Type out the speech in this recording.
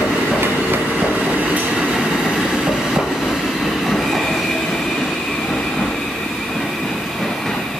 (no speech)